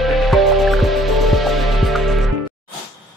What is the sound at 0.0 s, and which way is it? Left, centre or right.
Music, centre.